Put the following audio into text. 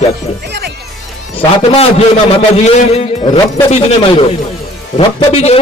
છે. સાતમા અધ્યાયમાં માતાજીએ રક્તબીજને માર્યો. રક્તબીજ.